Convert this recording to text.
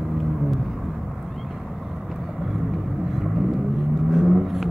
(no speech)